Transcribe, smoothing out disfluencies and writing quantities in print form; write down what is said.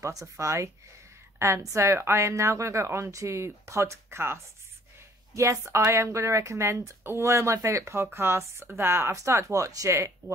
Spotify. So I am now going to go on to podcasts. Yes, I am going to recommend one of my favourite podcasts that I've started watching.